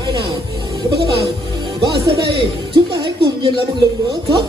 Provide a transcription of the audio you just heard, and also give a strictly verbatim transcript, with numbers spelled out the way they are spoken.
Nào. Cảm ơn các bạn. Và sau đây chúng ta hãy cùng nhìn lại một lần nữa top.